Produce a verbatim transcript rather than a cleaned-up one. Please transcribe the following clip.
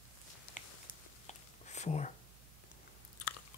Four.